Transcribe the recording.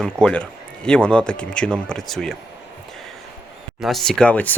Колір. І воно таким чином працює. Нас цікавить.